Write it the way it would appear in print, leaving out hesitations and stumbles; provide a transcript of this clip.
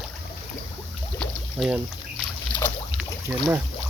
Ayan. Yan na.